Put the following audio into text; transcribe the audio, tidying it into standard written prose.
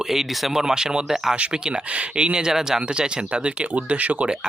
এই ডিসেম্বর মাসের মধ্যে আসবে কিনা, এই নিয়ে যারা জানতে চাইছেন তাদেরকে উদ্দেশ্য করে।